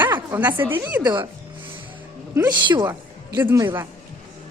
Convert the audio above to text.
Так, у нас іде відео. Ну що, Людмила,